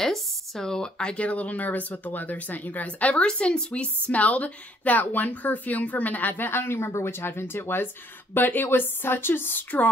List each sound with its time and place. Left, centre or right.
0.0 s speech: centre; by 3.2 s left
3.2 s a woman's voice: left
8.4 s a woman's voice: left
8.6 s a woman's voice: left